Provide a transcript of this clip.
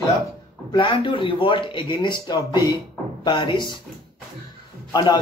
Club plan to revolt against of the Paris and.